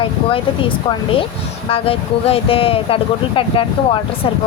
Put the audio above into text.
ఎక్కువ అయితే తీసుకోండి. బాగా ఎక్కువగా అయితే తడిగుడ్లు పెట్టడానికి వాటర్ సరిపో.